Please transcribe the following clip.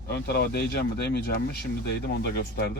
Ön tarafa değeceğim mi değmeyeceğim mi? Şimdi değdim, onu da gösterdim.